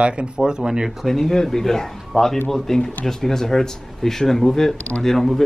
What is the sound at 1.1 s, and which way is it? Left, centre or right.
Speech, centre.